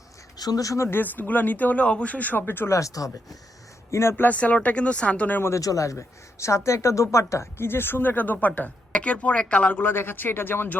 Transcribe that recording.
সুন্দর সুন্দর ড্রেসগুলো নিতে হলে অবশ্যই শপে চলে আসতে হবে। ইনার প্লাস স্যালোয়ারটা কিন্তু সান্তনের মধ্যে চলে আসবে, সাথে একটা দোপাট্টা, কি যে সুন্দর একটা দোপাট্টা। একের পর এক কালারগুলো দেখাচ্ছে। এটা যেমন।